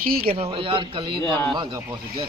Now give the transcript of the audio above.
ٹھیک ہے نا؟ یار، قالین تہانوں مہنگا پوسی۔